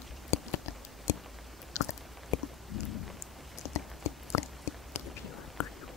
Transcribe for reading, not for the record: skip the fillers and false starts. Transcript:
If you agree.